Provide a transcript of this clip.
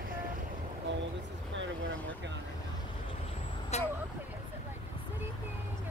Oh, well, this is part of what I'm working on right now. Oh, okay. Is it like a city thing?